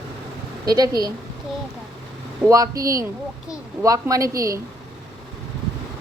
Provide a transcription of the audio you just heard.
এটা কি? Walking. Walk মানে কি?